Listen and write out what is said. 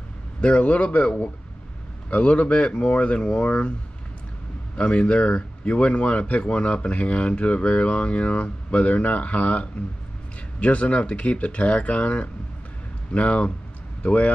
They're a little bit more than warm. I mean, you wouldn't want to pick one up and hang on to it very long, you know, but they're not hot. Just enough to keep the tack on it. Now, the way